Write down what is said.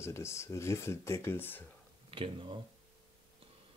Des Riffeldeckels. Genau.